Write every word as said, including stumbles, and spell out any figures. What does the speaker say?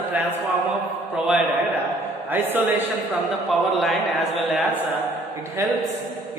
Transformer provided isolation from the power line as well as uh, it helps.